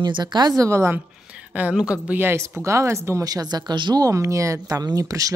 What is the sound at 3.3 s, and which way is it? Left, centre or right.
Speech, right.